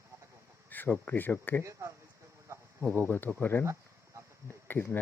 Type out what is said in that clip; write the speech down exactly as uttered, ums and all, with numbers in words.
সব কৃষককে অবগত করেন। কীটনাশক।